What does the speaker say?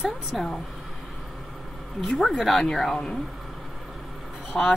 Sense now. You were good on your own.